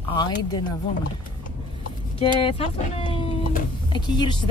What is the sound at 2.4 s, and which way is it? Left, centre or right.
Speech, centre.